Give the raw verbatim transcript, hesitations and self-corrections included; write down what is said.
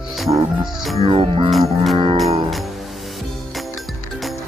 सेल्फियां ले रहे हैं।